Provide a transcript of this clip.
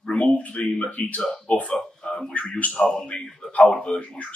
Removed the Makita buffer, which we used to have on the powered version, which was